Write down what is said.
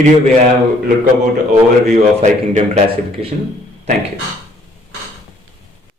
Video we have looked about overview of five kingdom classification. Thank you.